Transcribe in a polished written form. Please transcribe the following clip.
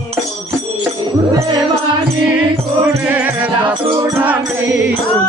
గురుదేవా నీకునే దాసుడనై.